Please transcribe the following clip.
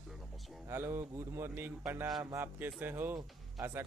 Hello, good morning, प्रणाम। आप कैसे हो? आशा।